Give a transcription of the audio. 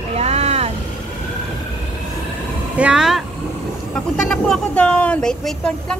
Ayan. Kaya, papunta na po ako doon. Wait, wait, wait lang.